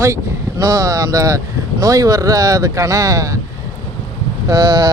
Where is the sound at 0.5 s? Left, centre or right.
Right.